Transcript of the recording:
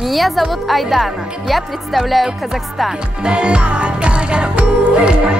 Меня зовут Айдана, я представляю Казахстан.